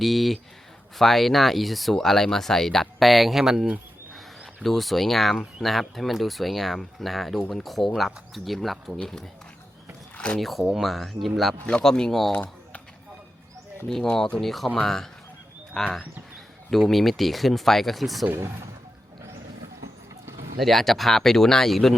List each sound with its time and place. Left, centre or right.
0.0 s speech: centre
4.6 s speech: centre
10.4 s speech: centre
11.6 s speech: centre
12.3 s typing: left
13.8 s speech: centre
18.3 s speech: right
20.6 s speech: centre